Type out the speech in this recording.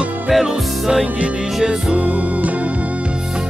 Pelo sangue de Jesus.